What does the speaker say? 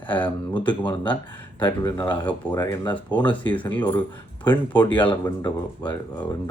முத்துக்குமரன் தான் டைட்டில் வின்னராக போகிறார். என்ன போன சீசனில் ஒரு பெண் போட்டியாளர் வென்ற.